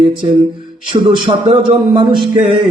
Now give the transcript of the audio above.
দিয়েছেন। শুধু 17 জন মানুষকে।